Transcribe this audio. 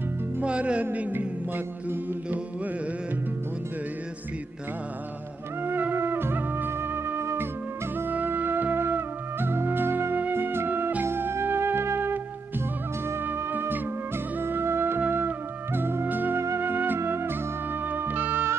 මරණින් මතු ලොව හොඳය සිතා.